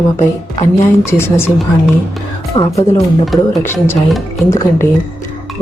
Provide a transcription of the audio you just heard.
తమపై అన్యాయం చేసిన సింహాన్ని ఆపదలో ఉన్నప్పుడు రక్షించాయి. ఎందుకంటే.